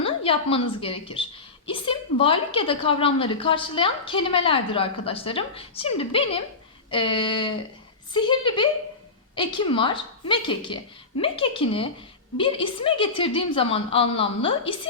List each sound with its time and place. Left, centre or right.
0.0 s a woman's voice: centre